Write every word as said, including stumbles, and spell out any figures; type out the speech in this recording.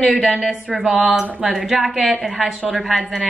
New Dundas Revolve leather jacket. It has shoulder pads in it.